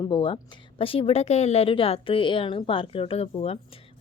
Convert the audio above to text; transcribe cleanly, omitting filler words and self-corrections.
പോവുക. പക്ഷേ ഇവിടെയൊക്കെ എല്ലാവരും രാത്രിയാണ് പാർക്കിലോട്ടൊക്കെ പോവുക.